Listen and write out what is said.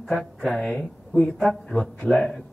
Các cái quy tắc luật lệ.